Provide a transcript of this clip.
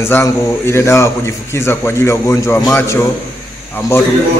Wenzangu, ile dawa ya kujifukiza kwa ajili ya ugonjwa wa macho ambao.